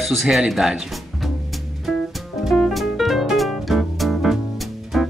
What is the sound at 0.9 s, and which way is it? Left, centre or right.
Music, centre.